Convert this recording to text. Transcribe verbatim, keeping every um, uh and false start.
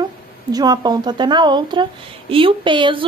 De uma ponta até na outra, e o peso.